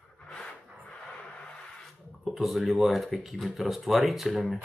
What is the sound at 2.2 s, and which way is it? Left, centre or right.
Speech, centre.